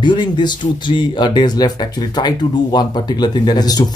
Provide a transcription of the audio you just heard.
During these 2-3 days left, actually try to do one particular thing, that is to